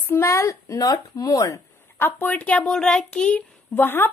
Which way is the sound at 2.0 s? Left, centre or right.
Left.